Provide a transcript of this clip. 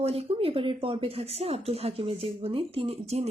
আলাইকুম। এবারের পর্বে থাকছে আব্দুল হাকিমের জীবনী, যিনি।